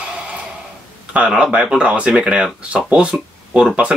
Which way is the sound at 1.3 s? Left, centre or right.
Centre.